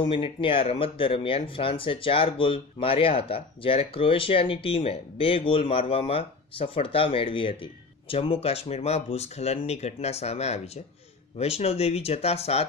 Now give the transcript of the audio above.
મિનિટની આ રમત દરમિયાન ફ્રાન્સે 4 ગોલ માર્યા હતા, જ્યારે ક્રોએશિયાની ટીમે 2 ગોલ મારવામાં સફળતા મેળવી હતી. જમ્મુ કાશ્મીરમાં ભૂસ્ખલનની ઘટના સામે આવી છે. વૈષ્ણવદેવી જતા 7